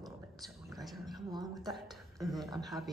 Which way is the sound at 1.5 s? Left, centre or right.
Centre.